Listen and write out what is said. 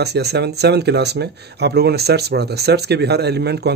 या seventh class में आप लोगों ने सेट्स पढ़ा था। सेट्स के भी हर एलिमेंट को हम